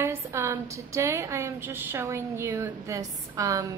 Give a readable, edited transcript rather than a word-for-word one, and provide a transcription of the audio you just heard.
Guys, today I am just showing you this